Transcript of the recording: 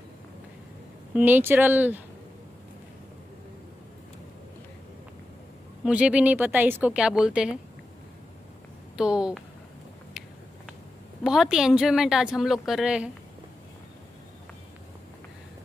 Natural, मुझे भी नहीं पता इसको क्या बोलते हैं। तो बहुत ही एंजॉयमेंट आज हम लोग कर रहे हैं।